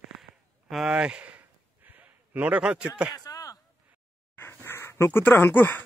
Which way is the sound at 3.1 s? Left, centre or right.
Left.